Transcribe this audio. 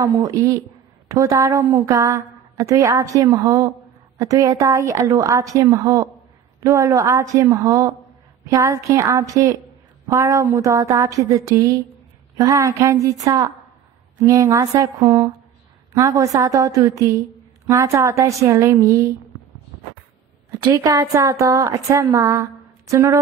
မူ၏။ထိုသားတော်မူကား အသွေးအားဖြင့်မဟုတ်၊အသွေးအသား၏အလိုအားဖြင့်မဟုတ်၊လူအလိုအားဖြင့်မဟုတ်၊ဘုရားသခင်အားဖြင့်ဖွားတော်မူသောသားဖြစ်သည်။ယောဟန်အခန်းကြီး6အငယ်59ငါ့ကိုစားသောသူသည်ငါကြောင့်အသက်ရှင်လိမ့်မည်။အဓိကကျသောအချက်မှာကျွန်တော်